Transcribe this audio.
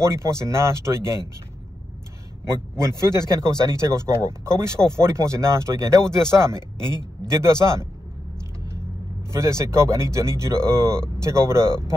40 points in 9 straight games. When Phil Jackson came to Kobe, said, I need to take over scoring role. Kobe scored 40 points in 9 straight games. That was the assignment, and he did the assignment. Phil Jackson said, Kobe, I need you to take over the point.